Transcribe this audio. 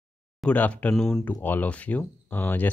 Good afternoon to all of you.